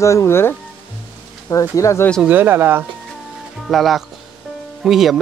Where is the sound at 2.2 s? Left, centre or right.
Right.